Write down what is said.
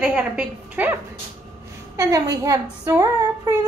They had a big trip. And then we have Zora, our pretty